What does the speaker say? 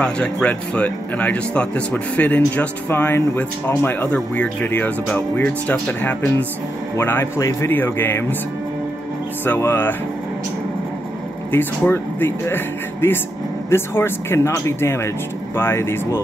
Project Redfoot, and I just thought this would fit in just fine with all my other weird videos about weird stuff that happens when I play video games. So, this horse cannot be damaged by these wolves.